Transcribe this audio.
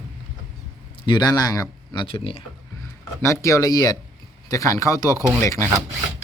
อยู่ด้านล่างครับน็อตชุดนี้ น็อตเกลียวละเอียดจะขันเข้าตัวโครงเหล็กนะครับ